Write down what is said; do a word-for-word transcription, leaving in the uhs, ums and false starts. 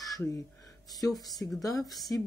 Все всегда в себе.